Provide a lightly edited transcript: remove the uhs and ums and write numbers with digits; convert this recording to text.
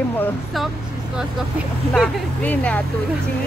Stop, she's lost coffee. Nah, bine atunci.